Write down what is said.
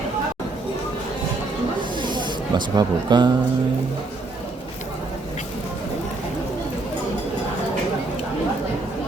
맛을 봐볼까?